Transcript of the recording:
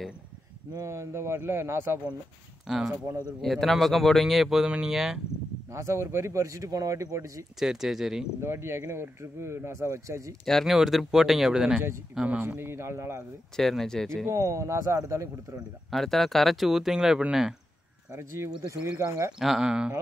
இன்னும் இந்த வாட்டில் நாசா போடணும். நாசா போனது எத்தனை பக்கம் போடுவீங்க எப்போதுமே நீங்கள்? நாசா ஒரு பறி பறிச்சுட்டு போன வாட்டி போட்டுச்சு. சரி சரி சரி. இந்த வாட்டி ஏற்கனவே ஒரு ட்ரிப்பு நாசா வச்சாச்சு. ஏற்கனவே ஒரு ட்ரிப் போட்டீங்க அப்படி தானே? ஆமாம். இன்னைக்கு 4 நாள் ஆகுது. சரிண்ணே சரி சரி. இப்போ நாசா அடுத்தாலையும் கொடுத்துட வேண்டியதான். அடுத்தால கரைச்சி ஊற்றுவீங்களா எப்படிண்ணே? கரைச்சி ஊற்ற சொல்லியிருக்காங்க. ஆ ஆ.